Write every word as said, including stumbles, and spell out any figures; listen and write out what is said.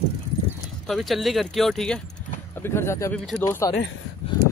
तो अभी चल रही घर की और, ठीक है, अभी घर जाते हैं। अभी पीछे दोस्त आ रहे हैं।